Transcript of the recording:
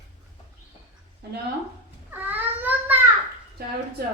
Hello, ചായ കുടിച്ചോ?